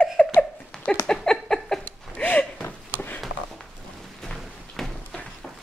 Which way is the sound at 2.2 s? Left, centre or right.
Left.